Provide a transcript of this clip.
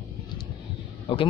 Oke.